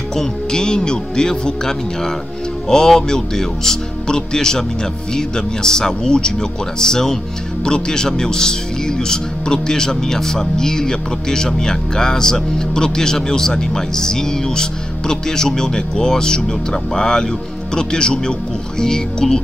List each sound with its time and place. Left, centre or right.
0.1 s a man's voice: centre